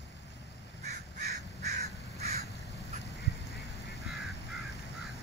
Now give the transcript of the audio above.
(no speech)